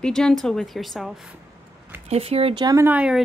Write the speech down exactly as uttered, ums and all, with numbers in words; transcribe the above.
Be gentle with yourself. If you're a Gemini or a